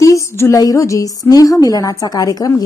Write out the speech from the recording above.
30 जुलै रोजी स्नेहमिलनाचा कार्यक्रम.